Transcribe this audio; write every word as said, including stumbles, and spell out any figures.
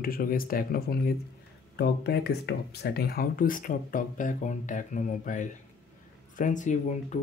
To show guys Tecno phone guys TalkBack stop setting, how to stop TalkBack on Tecno mobile. Friends, you want to